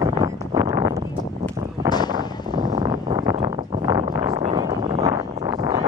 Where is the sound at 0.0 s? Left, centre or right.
Centre.